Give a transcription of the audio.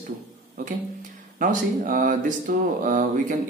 2. Okay, now see, this to we can